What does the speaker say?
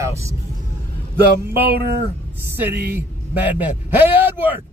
The Motor City Madman. Hey, Edward!